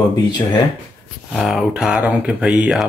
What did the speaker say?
अभी जो है उठा रहा हूँ कि भाई आप।